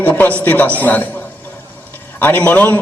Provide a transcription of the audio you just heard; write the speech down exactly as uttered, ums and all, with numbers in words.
उपस्थित असणार आहे. आणि म्हणून.